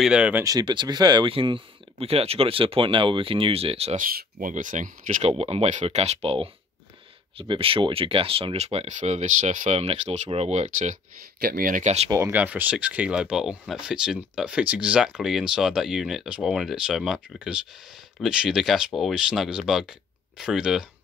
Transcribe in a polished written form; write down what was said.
Be there eventually, but to be fair, we can actually got it to the point now where we can use it, so that's one good thing. I'm waiting for a gas bottle. There's a bit of a shortage of gas, so I'm just waiting for this firm next door to where I work to get me in a gas bottle. I'm going for a 6 kilo bottle that fits exactly inside that unit. That's why I wanted it so much, because literally the gas bottle is snug as a bug through the